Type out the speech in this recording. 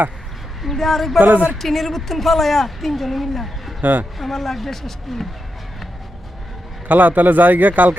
আরেকবার আমার টিনের বুত্তন ফালাইয়া তিনজনে মিললা। হ্যাঁ। আমার লাগবে শেষ করলো। খালা তাহলে যাই গিয়ে কালকে।